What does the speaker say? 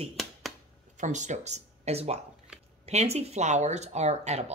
From Stokes as well. Pansy flowers are edible.